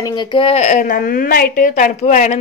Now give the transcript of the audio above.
നിങ്ങൾക്ക് നന്നായിട്ട് തണുപ്പ് വേണം.